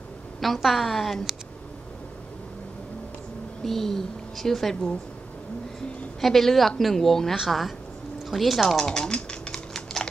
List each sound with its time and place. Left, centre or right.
0.4 s a woman's voice: centre
3.6 s a woman's voice: centre
6.2 s a woman's voice: centre
8.3 s typing: centre